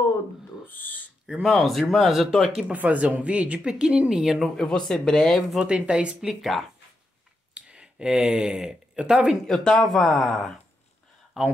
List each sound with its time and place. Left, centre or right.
0.7 s owl: left
1.4 s speech: centre
2.7 s speech: right
4.2 s speech: centre
4.6 s speech: centre
5.6 s speech: right
6.5 s speech: centre
7.5 s speech: centre
9.5 s speech: centre
11.4 s speech: centre